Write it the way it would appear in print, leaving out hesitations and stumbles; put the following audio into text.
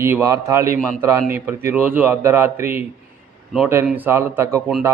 ఈ వార్తాళి మంత్రాన్ని ప్రతిరోజు అర్ధరాత్రి 108 సార్లు తగ్గకుండా.